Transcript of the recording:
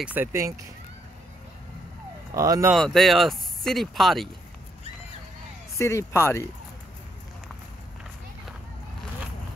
I think. Oh no, they are Citipati. City Party.